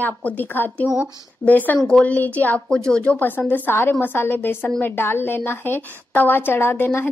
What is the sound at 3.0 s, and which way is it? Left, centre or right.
A woman's voice, left.